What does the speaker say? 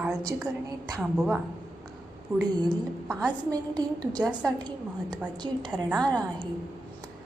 काळजी करणे थांबवा. पुढील 5 मिनिटे तुझ्यासाठी महत्त्वाची ठरणार आहेत.